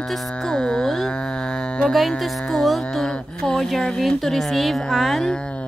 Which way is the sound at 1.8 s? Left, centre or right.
Centre.